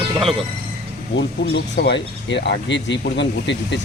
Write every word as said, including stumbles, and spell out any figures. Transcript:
খুব ভালো কথা। বোলপুর লোকসভায় এর আগে যে পরিমাণ ভোটে জিতেছে।